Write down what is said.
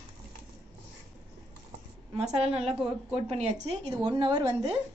மசாலா நல்லா கோட் பண்ணியாச்சு. இது 1 ஹவர் வந்து.